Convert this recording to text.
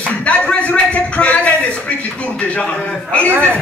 That resurrected Christ est un esprit qui tourne déjà en nous. It is a